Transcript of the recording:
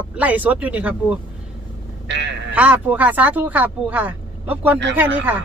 ไลฟ์สดอยู่นี่ค่ะปู่ เออ ค่ะปู่ค่ะ สาธุค่ะปู่ค่ะ รบกวนปู่แค่นี้ค่ะ